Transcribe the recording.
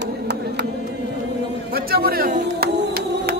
멋져버려.